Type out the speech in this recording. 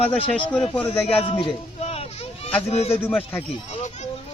মাজার শেষ করে পরে যাই আজমিরে, আজমিরে যাই 2 মাস থাকি।